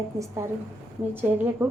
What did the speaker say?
ప్రయత్నిస్తారు. మీ చర్యలకు.